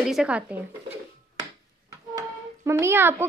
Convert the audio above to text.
जल्दी से खाते हैं। मम्मी आपको।